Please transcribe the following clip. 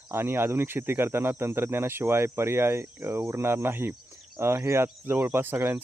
आणि आधुनिक शेती करताना तंत्रज्ञानाशिवाय पर्याय उरणार नाही, हे आज जवळपास सगळ्यांचं.